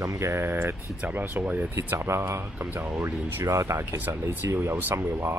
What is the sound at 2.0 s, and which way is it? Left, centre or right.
Speech, right.